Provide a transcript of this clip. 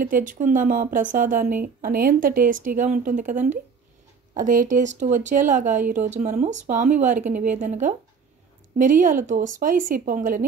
తెచ్చుకుందామా ప్రసాదాన్ని అనేంత టేస్టీగా ఉంటుంది కదండి. అదే టేస్ట్ వచ్చేలాగా ఈరోజు మనము స్వామివారికి నివేదనగా మిరియాలతో స్పైసీ పొంగలిని.